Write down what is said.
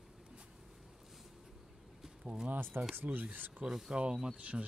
Polnastak služi skoro kao matična.